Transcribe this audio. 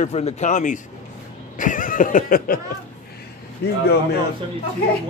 From the commies. Here you go, man. Okay.